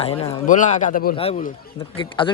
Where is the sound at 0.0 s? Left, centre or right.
Left.